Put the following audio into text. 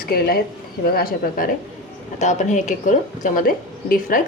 केलेले आहेत. हे बघा, अशा प्रकारे. आता आपण हे एक एक करून त्याच्यामध्ये डीप फ्राय.